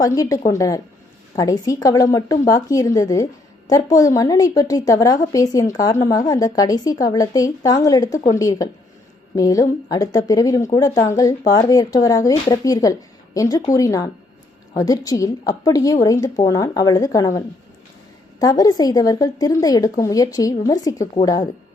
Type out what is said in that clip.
பங்கிட்டுக் கொண்டனர். கடைசி கவளம் மட்டும் பாக்கி இருந்தது. தற்போது மன்னனை பற்றி தவறாக பேசியதன் காரணமாக அந்த கடைசி கவளத்தை தாங்கள் எடுத்துக் கொண்டீர்கள். மேலும் அடுத்த பிறவிலும் கூட தாங்கள் பார்வையற்றவராகவே பிறப்பீர்கள் என்று கூறினான். அதிர்ச்சியில் அப்படியே உறைந்து போனான் அவளது கணவன். தவறு செய்தவர்கள் திருந்த எடுக்கும் முயற்சியை விமர்சிக்க கூடாது.